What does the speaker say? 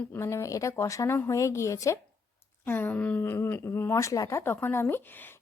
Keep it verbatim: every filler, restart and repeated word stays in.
মানে এটা কষানো হয়ে গিয়েছে মশলাটা, তখন আমি।